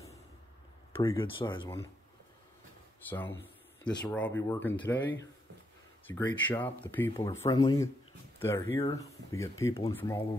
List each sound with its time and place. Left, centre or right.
0.9 s speech: centre
3.1 s speech: centre
6.0 s speech: centre